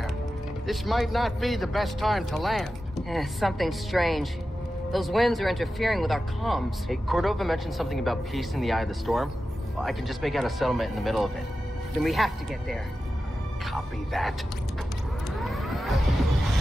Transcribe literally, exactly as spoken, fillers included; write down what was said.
This might not be the best time to land. Yeah, something strange. Those winds are interfering with our comms. Hey, Cordova mentioned something about peace in the eye of the storm. Well, I can just make out a settlement in the middle of it. Then we have to get there. Copy that.